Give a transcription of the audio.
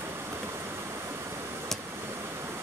(no speech)